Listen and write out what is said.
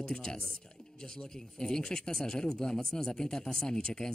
Dotychczas. Większość pasażerów była mocno zapięta pasami, czekając.